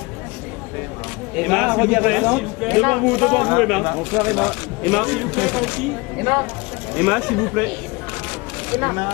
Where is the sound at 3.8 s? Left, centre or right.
Right.